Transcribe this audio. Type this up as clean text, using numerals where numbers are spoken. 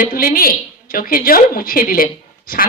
তুলে নিয়ে চোখের জল মুছিয়ে দিলেন।